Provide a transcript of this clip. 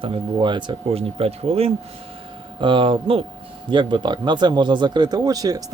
Там відбувається кожні 5 хвилин. Ну, як би так, на це можна закрити очі.